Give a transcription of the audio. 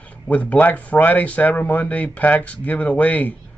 with Black Friday, Cyber Monday packs given away.